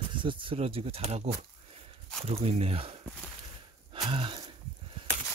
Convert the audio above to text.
쓰러지고 자라고 그러고 있네요. 아.